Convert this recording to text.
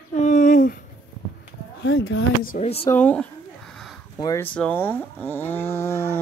Hi guys, we're so.